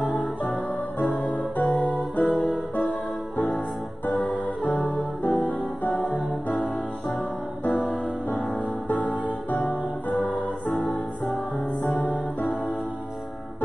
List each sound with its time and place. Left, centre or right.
0.0 s music: left
3.5 s music: left
7.8 s music: left
10.7 s music: centre